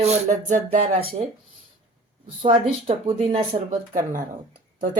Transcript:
व लज्जतदार असे स्वादिष्ट पुदिना सरबत करणार आहोत. तर.